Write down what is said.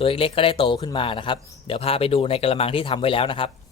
ตัวเล็กๆก็ได้โตขึ้นมานะครับ เดี๋ยวพาไปดูในกระมังที่ทำไว้แล้วนะครับ